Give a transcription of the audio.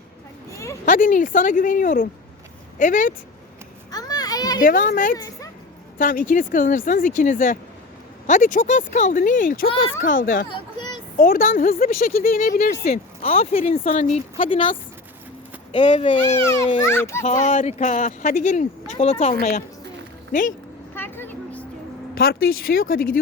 Hadi Nil, sana güveniyorum. Evet. Ama eğer Devam et. Tamam, ikiniz kazanırsanız ikinize. Hadi, çok az kaldı Nil. Çok az kaldı. 9. Oradan hızlı bir şekilde inebilirsin. Aferin sana Nil. Hadi Naz. Evet. Harika. Hadi gelin çikolata almaya. Ne? Parka gitmek istiyorum. Parkta hiçbir şey yok. Hadi gidiyoruz.